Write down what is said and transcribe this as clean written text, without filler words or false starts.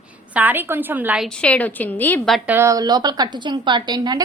Sorry కొంచెం light shade వచ్చింది, but లోపల కట్టు చెంగు పార్ట్ ఏంటంటే.